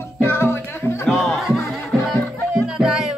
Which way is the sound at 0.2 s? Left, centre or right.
Left.